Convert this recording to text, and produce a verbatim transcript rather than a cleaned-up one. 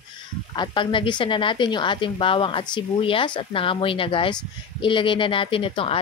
At pag nagisa na natin yung ating bawang at sibuyas at nangamoy na guys, ilagay na natin itong